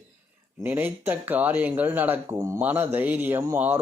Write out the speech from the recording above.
நினைத்த காரியங்கள் நடக்கும். மன தைரியம்.